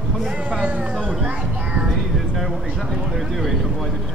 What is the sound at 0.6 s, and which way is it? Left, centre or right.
Speech, right.